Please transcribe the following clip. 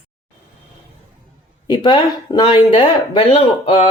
இப்போ நான் இந்த வெல்லம்